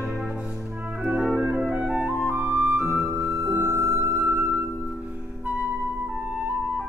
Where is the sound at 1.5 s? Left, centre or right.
Right.